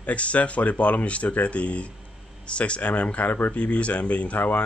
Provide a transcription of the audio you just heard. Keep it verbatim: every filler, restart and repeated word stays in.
Except for the bottom, you still get the six millimeter caliber B Bs and made in Taiwan.